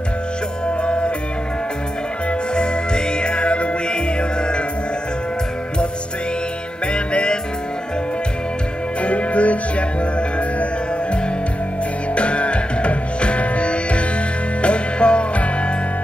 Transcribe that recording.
Sure, stay out of the way of the bloodstained bandit. Oh, good shepherd, feed my sheep. One more.